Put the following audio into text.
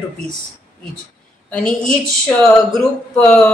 Rupees each. आनी each group.